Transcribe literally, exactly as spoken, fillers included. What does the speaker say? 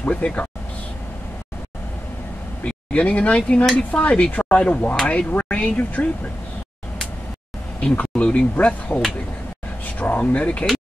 with hiccups. Beginning in nineteen ninety-five, he tried a wide range of treatments, including breath holding and strong medications.